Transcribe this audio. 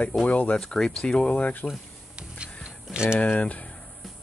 Oil, that's grapeseed oil actually. And